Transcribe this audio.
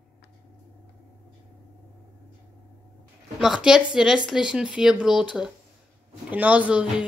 Macht jetzt die restlichen 4 Brote. Genauso wie